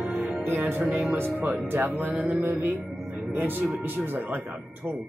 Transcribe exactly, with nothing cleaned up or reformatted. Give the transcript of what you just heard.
And her name was, quote, Devlin in the movie. And she, she was like, like a total